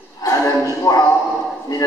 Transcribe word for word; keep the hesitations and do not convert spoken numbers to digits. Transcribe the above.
على مجموعة من.